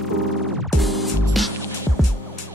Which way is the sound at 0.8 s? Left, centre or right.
Centre.